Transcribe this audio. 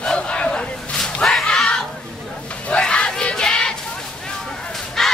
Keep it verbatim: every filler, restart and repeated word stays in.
We're out! We're out to get.